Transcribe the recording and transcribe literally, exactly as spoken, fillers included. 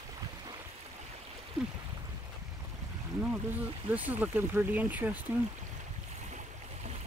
Hmm. I don't know, this is, this is looking pretty interesting.